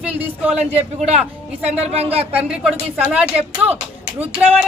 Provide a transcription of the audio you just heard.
తీసుకోవాలని చెప్పి కూడా ఈ సందర్భంగా తండ్రి కొడుకు సలహా చెప్తూ రుద్రవరం.